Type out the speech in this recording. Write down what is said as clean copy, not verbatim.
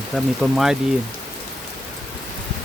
ถ้ามีต้นไม้ดี